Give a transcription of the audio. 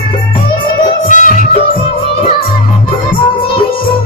तेरे साथ रहना है हमेशा।